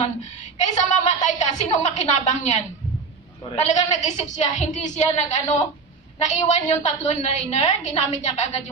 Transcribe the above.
Kaysa mamatay ka, sinong makinabang yan? Correct. Talagang nag-isip siya, hindi siya nag-ano, naiwan yung tatlong liner, ginamit niya kaagad.